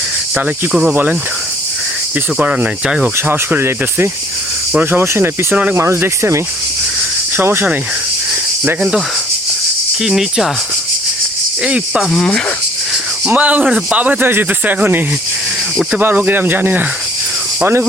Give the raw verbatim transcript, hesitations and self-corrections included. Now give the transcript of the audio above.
তাহলে কি করবো বলেন, কিছু করার নাই। যাই হোক, সাহস করে যাইতেছি, কোনো সমস্যা নেই। পিছনে অনেক মানুষ দেখছি আমি, সমস্যা নেই। দেখেন তো কি নিচা, এই পা মা আমার পা ব্যথা হয়ে যেতেছে এখনই, উঠতে পারবো কিনা আমি জানি না। অনেক।